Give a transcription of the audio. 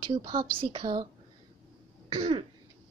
To Popsicle.